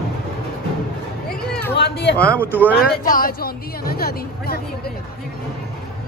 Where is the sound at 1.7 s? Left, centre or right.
Left.